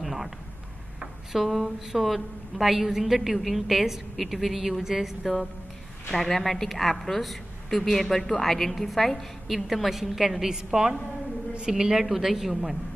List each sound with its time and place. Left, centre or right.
0.0 s a sound: centre
0.9 s a woman's voice: centre
6.1 s a woman's voice: centre
10.5 s a woman's voice: centre
12.0 s a woman's voice: centre